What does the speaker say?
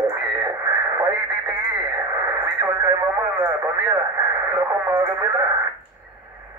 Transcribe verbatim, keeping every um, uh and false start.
เค ไปดีที มีชวนใครมาบ้างอ่ะตอนเนี้ยแล้วเขามากันไหมนะ